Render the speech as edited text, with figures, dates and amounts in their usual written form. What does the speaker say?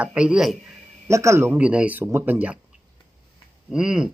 ไปเรื่อย แล้วก็หลงอยู่ในสมมุติบัญญัติ